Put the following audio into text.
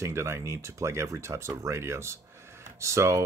That I need to plug every types of radios. So.